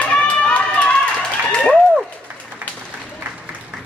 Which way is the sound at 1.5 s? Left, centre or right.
Left.